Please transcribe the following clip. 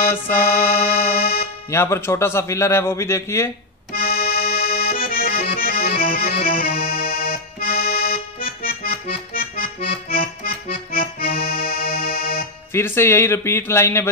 सा। यहाँ पर छोटा सा फिलर है, वो भी देखिए। फिर से यही रिपीट लाइनें।